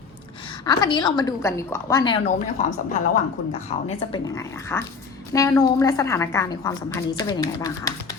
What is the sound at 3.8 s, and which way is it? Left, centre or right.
A woman's voice, centre.